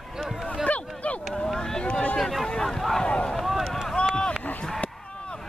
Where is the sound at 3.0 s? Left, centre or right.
Left.